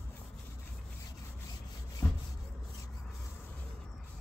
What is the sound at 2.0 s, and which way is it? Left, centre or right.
Rub, left.